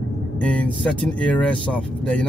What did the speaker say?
in certain areas of the